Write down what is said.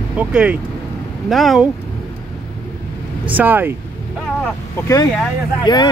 Okay, now sai. Okay? Yeah.